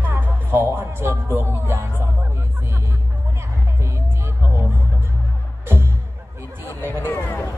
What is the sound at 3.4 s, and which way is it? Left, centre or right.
Music, right.